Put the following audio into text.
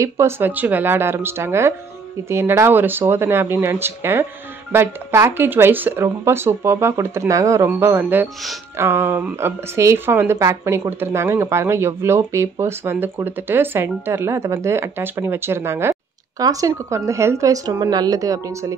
Papers வச்சு விளையாட ஆரம்பிச்சிட்டாங்க. இது என்னடா ஒரு சோதனை அப்படின்னு நினச்சிக்கிட்டேன். But package wise ரொம்ப சூப்பராக கொடுத்துருந்தாங்க. ரொம்ப வந்து சேஃபாக வந்து பேக் பண்ணி கொடுத்துருந்தாங்க. இங்கே பாருங்கள், எவ்வளோ பேப்பர்ஸ் வந்து கொடுத்துட்டு சென்டரில் அதை வந்து அட்டாச் பண்ணி வச்சுருந்தாங்க. Cost and cook வந்து ஹெல்த் வைஸ் ரொம்ப நல்லது அப்படின்னு சொல்லி.